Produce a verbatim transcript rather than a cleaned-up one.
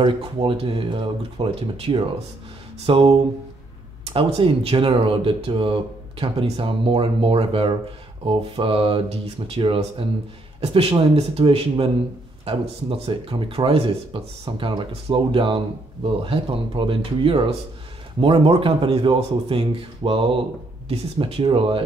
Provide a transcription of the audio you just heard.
Very quality, uh, good quality materials. So I would say in general that uh, companies are more and more aware of uh, these materials, and especially in the situation when I would not say economic crisis, but some kind of like a slowdown will happen probably in two years. More and more companies will also think, well, this is material.